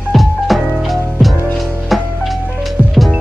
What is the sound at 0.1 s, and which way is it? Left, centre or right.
Music, centre.